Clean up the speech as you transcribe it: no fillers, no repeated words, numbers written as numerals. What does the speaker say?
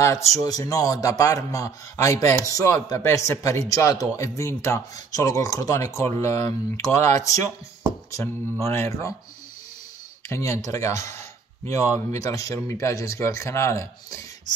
Lazio, se no da Parma hai perso, hai perso e pareggiato e vinta solo col Crotone e con la Lazio, se non erro. E niente raga, io vi invito a lasciare un mi piace, iscrivervi al canale.